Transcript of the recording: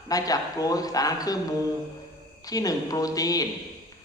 ได้จากสารอาหารคือหมู่ ที่ 1 โปรตีน